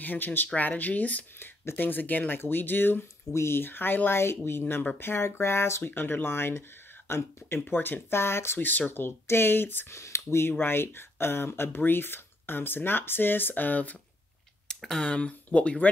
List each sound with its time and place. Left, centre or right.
0.0 s speech: left
1.4 s speech: left
3.3 s speech: left
5.9 s speech: left
7.6 s speech: left
8.5 s speech: left
8.9 s speech: left
9.9 s speech: left
10.6 s speech: left
14.8 s speech: centre
15.0 s speech: left